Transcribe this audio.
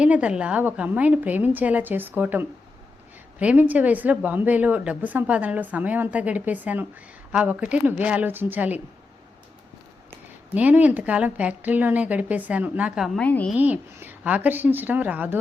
తెలియనిదల్లా ఒక అమ్మాయిని ప్రేమించేలా చేసుకోవటం. ప్రేమించే వయసులో బాంబేలో డబ్బు సంపాదనలో సమయం అంతా గడిపేశాను. ఆ ఒకటి నువ్వే ఆలోచించాలి. నేను ఇంతకాలం ఫ్యాక్టరీలోనే గడిపేశాను. నాకు ఆ అమ్మాయిని ఆకర్షించడం రాదు.